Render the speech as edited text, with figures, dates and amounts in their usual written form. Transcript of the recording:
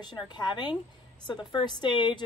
Or calving. So the first stage